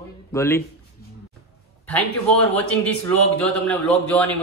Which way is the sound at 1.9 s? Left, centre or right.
Centre.